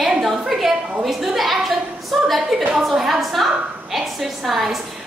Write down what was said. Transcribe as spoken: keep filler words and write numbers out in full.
And don't forget, always do the action so that you can also have some exercise.